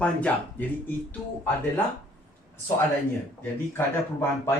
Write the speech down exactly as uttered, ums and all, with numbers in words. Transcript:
Panjang. Jadi itu adalah soalannya. Jadi kadar perubahan panjang.